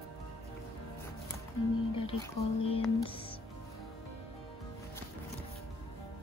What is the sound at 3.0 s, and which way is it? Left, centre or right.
Music, centre.